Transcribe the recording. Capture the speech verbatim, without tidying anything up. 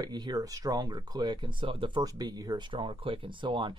You hear a stronger click, and so the first beat you hear a stronger click, and so on.